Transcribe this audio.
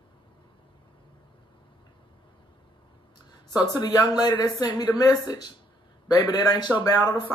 So to the young lady that sent me the message, baby, that ain't your battle to fight.